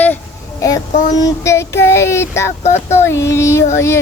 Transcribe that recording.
এখন থেকেই তাকো তৈরি হয়ে।